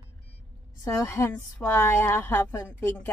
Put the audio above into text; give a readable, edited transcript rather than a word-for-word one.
So hence why I haven't been